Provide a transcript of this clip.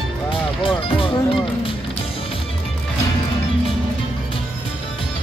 Wow, more, more, more.